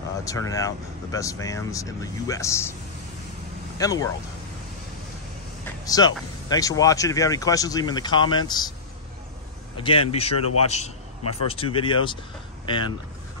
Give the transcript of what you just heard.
Turning out the best vans in the US and the world. So, thanks for watching. If you have any questions, leave them in the comments. Again, be sure to watch my first two videos and